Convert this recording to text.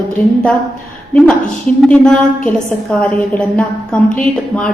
ನಿಮ್ಮ ಹಿಂದಿನ ಕೆಲಸ ಕಾರ್ಯಗಳನ್ನು ಕಂಪ್ಲೀಟ್.